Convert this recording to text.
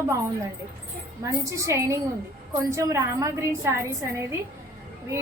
బాగుందండి, మంచి షైనింగ్ ఉంది. కొంచెం రామా గ్రీన్ శారీస్ అనేది.